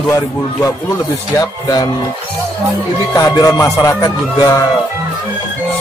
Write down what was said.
2020 lebih siap dan ini kehadiran masyarakat juga.